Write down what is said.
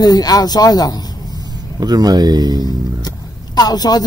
Outside us. What do you mean? Outside.